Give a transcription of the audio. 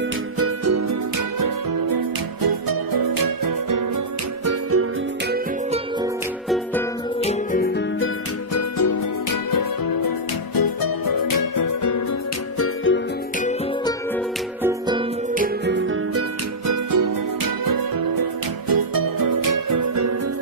(no speech)